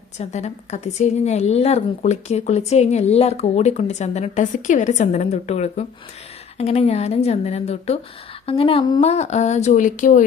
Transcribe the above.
ചന്ദനം കത്തിച്ച് കഴിഞ്ഞ് ഞാൻ എല്ലാവർക്കും കുളിച്ച് കഴിഞ്ഞ് എല്ലാവർക്കും ഓടിക്കൊണ്ട് ചന്ദനം, ടെസയ്ക്ക് വരെ ചന്ദനം തൊട്ട് കൊടുക്കും. അങ്ങനെ ഞാനും ചന്ദനം തൊട്ടു. അങ്ങനെ അമ്മ ജോലിക്ക് പോയി.